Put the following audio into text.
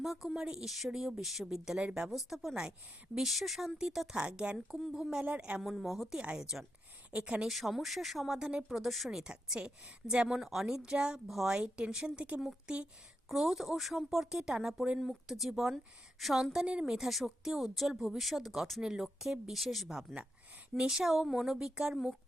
ব্রহ্মাকুমারী ঈশ্বরীয় বিশ্ববিদ্যালয়ের ব্যবস্থাপনায় বিশ্বশান্তি তথা জ্ঞানকুম্ভ মেলার এমন মহতি আয়োজন। এখানে সমস্যা সমাধানের প্রদর্শনী থাকছে, যেমন অনিদ্রা, ভয়, টেনশন থেকে মুক্তি, ক্রোধ ও সম্পর্কে টানাপোড়েন মুক্ত জীবন, সন্তানের মেধাশক্তি ও উজ্জ্বল ভবিষ্যৎ গঠনের লক্ষ্যে বিশেষ ভাবনা, নেশা ও মনোবিকার মুক্ত।